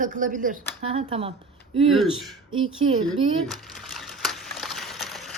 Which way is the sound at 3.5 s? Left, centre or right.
Centre.